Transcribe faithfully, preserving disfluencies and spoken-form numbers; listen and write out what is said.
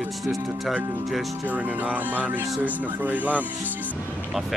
It's just a token gesture in an Armani suit and a free lunch. I